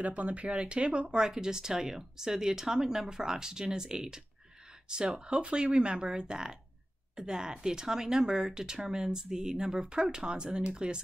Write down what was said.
It up on the periodic table, or I could just tell you. So the atomic number for oxygen is 8. So hopefully you remember that the atomic number determines the number of protons in the nucleus.